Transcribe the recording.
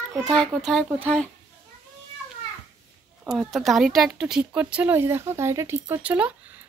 কোথায় কোথায় কোথায়? ও তো গাড়িটা একটু ঠিক করছিল, ওই যে দেখো গাড়িটা ঠিক করছিল।